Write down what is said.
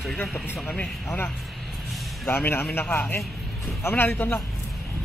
So yun, tapos na kami. Ako na. Dami namin nakain. Tama na, dito na.